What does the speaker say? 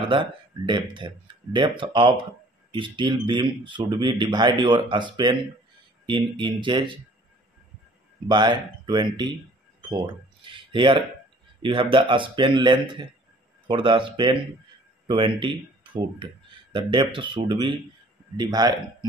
The depth. Depth of steel beam should be divide your span in inches by 24. Here you have the span length for the span 20 foot. The depth should be divide.